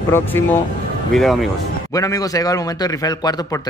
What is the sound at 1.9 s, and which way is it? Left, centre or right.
A man's voice, centre.